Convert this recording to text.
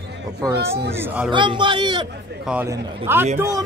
The person is already calling the game.